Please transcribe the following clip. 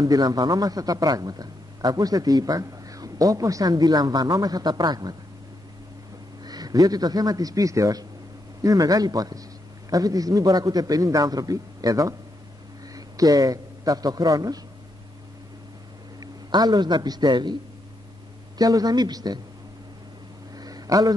Αντιλαμβανόμαστε τα πράγματα. Ακούστε τι είπα, όπως αντιλαμβανόμεθα τα πράγματα. Διότι το θέμα της πίστεως είναι μεγάλη υπόθεση. Αυτή τη στιγμή μπορεί να ακούτε 50 άνθρωποι εδώ και ταυτοχρόνως άλλος να πιστεύει και άλλος να μην πιστεύει. Άλλος